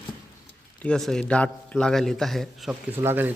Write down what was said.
ঠিক আছে, এই ডাট লাগাইলে তাহে সব কিছু লাগাইলে।